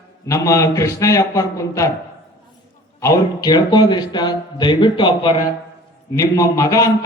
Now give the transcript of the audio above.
ನಮ್ಮ ಕೃಷ್ಣಯ್ಯಪ್ಪರ್ ಕುಂತಾರ, ಅವ್ರ ಕೇಳ್ಕೋದಿಷ್ಟ, ದಯವಿಟ್ಟು ಅಪ್ಪರ ನಿಮ್ಮ ಮಗ ಅಂತ.